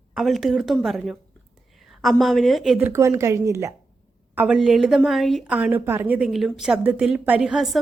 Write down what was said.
അവൾ തീർത്തും പറഞ്ഞു. അമ്മാവന് എതിർക്കുവാൻ കഴിഞ്ഞില്ല. അവൾ ലളിതമായി ആണ് പറഞ്ഞതെങ്കിലും ശബ്ദത്തിൽ പരിഹാസം.